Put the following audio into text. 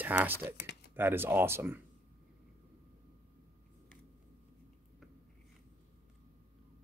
Fantastic. That is awesome.